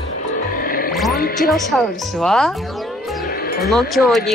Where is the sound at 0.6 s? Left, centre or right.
Left.